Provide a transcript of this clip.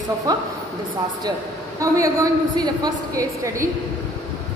Of a disaster. Now we are going to see the first case study.